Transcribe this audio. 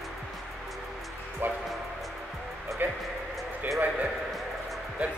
Watch me. Okay? Stay right there. Let's